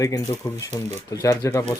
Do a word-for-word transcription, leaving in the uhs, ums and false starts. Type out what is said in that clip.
কিন্তু খুবই সুন্দর। তো যার যেটা পছন্দ।